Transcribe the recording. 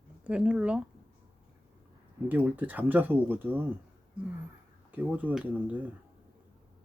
왜 눌러? 이게 올 때 잠자서 오거든. 깨워줘야 되는데.